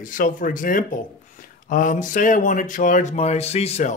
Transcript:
So for example, say I want to charge my C-cell.